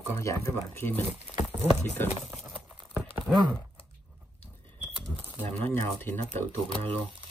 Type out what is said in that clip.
Co giãn các bạn, khi mình chỉ cần làm nó nhàu thì nó tự tuột ra luôn.